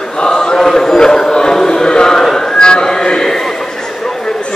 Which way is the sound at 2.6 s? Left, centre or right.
Left.